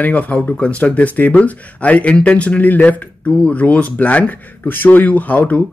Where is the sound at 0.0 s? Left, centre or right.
Left.